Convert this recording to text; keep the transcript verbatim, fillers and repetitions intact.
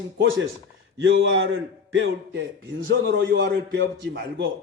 곳에서 여호와를 배울 때 빈손으로 여호와를 배우지 말고.